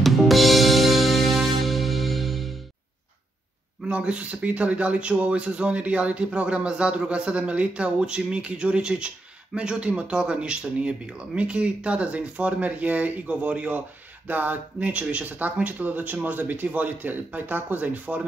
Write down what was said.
Mnogi su se pitali da li će u ovoj sezoni reality programa Zadruga 7 Elita ući Miki Đuričić, međutim od toga ništa nije bilo. Miki tada za Informer je i govorio da neće više se takmičiti, da će možda biti voditelj, pa je tako za Informer.